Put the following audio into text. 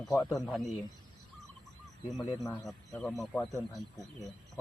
เพาะต้นพันธุ์เอง ซื้อเมล็ดมาครับ แล้วก็มาเพาะต้นพันธุ์ปลูกเอง